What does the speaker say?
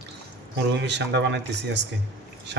মরুভূমির সান্ডা বানাইতেছি আজকে।